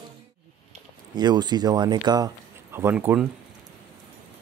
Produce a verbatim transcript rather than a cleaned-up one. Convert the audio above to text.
ये उसी ज़माने का हवन कुंड।